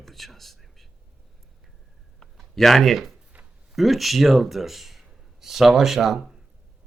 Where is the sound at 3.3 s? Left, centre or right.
Right.